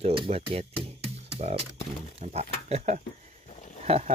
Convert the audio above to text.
Untuk berhati-hati sebab nampak.